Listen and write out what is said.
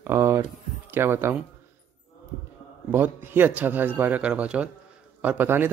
और क्या बताऊँ, बहुत ही अच्छा था इस बार का करवा चौथ। और पता नहीं।